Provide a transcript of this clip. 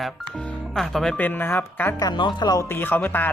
ครับ ต่อไปเป็นนะครับการ์ดกันเนาะถ้าเราตีเขาไม่ตาย